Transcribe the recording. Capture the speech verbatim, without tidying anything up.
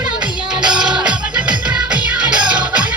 ఉయ్యాలో.